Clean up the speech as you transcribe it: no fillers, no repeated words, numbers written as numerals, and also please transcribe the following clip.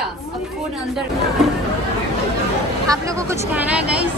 आप लोगों को कुछ कहना है गाइस?